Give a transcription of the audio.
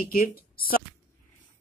Ticket.